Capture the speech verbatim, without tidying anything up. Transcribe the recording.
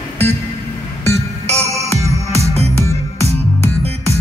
(no speech)